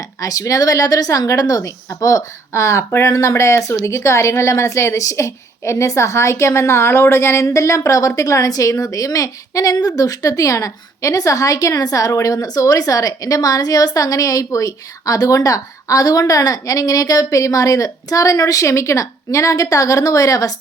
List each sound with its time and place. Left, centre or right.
0.2 s a woman's voice: left